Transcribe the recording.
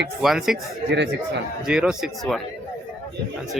16 061. 061.